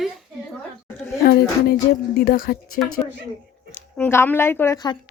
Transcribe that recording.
আর এখানে যে দিদা খাচ্ছে, গামলায় করে খাচ্ছে।